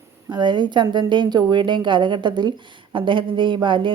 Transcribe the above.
അതായത് ഈ ചന്ദ്രന്റെയും ചൊവ്വയുടെയും കാലഘട്ടത്തിൽ അദ്ദേഹത്തിന്റെ ഈ ബാല്യ.